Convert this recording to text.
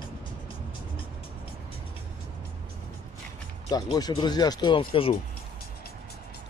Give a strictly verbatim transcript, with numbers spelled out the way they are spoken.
Так, в общем, друзья, что я вам скажу.